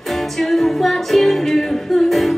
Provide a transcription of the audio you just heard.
To what you knew.